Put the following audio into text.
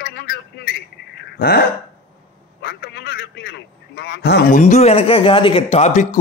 ముందు వెనక కాదు ఇక టాపిక్.